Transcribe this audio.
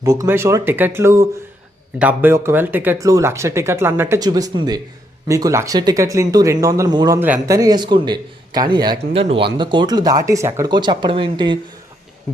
Book my షోలో టికెట్లు 71,000 టికెట్లు, 1,00,000 టికెట్లు అన్నట్టే చూపిస్తుంది. మీకు 1,00,000 టికెట్లు ఇంటూ 200 300 ఎంతైనా వేసుకోండి, కానీ ఏకంగా నువ్వు 100 కోట్లు దాటేసి ఎక్కడికో చెప్పడం ఏంటి?